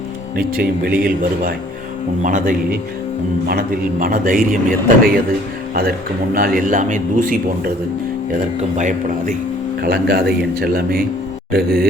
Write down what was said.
நிச்சயம் வெளியில் வருவாய். உன் மனதில் மனதைரியம் எத்தகையது? அதற்கு முன்னால் எல்லாமே தூசி போன்றது. எதற்கும் பயப்படாதே, கலங்காதே என் செல்லமே. பிறகு.